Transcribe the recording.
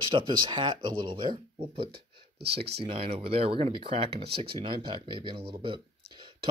Up his hat a little there. We'll put the 69 over there. We're going to be cracking a 69 pack maybe in a little bit.